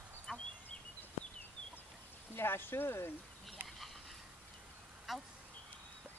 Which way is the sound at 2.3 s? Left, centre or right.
Left.